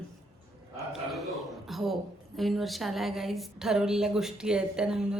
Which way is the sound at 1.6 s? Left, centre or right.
Centre.